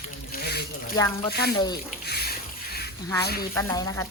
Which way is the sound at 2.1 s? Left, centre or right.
Left.